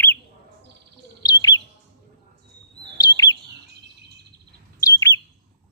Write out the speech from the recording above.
(no speech)